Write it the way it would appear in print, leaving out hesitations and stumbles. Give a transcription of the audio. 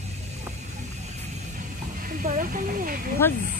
बड़ों का नहीं है। बहुत।